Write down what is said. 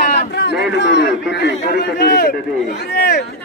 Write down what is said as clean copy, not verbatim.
மேலும் ஒரு புள்ளி பெறப்பட்டிருக்கின்றது.